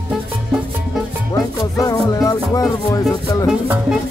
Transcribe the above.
Buen consejo le da el cuervo, dice Telesmith.